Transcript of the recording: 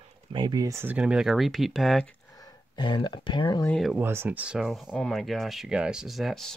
Maybe this is going to be like a repeat pack. And apparently it wasn't. So, oh my gosh, you guys, is that